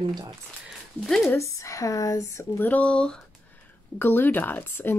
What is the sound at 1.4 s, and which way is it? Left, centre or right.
Speech, left.